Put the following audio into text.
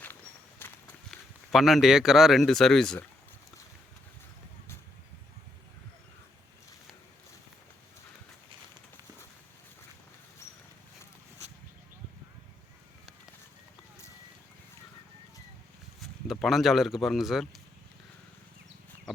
12 ஏக்கரா 2 service sir. இந்த பனஞ்சாலை இருக்குது பாருங்கள் சார்.